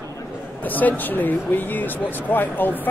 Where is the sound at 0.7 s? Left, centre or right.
Left.